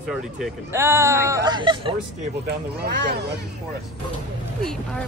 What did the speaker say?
It's already taken. Oh. This horse stable down the road got it right before us. We are